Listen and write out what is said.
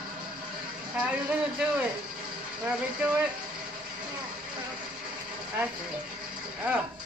How are you gonna do it? Want me to do it? I do it. Oh.